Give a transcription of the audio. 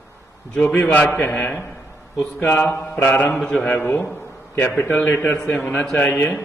जो भी वाक्य है उसका प्रारंभ जो है वो कैपिटल लेटर से होना चाहिए।